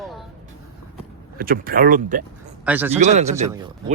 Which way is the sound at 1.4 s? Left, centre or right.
Right.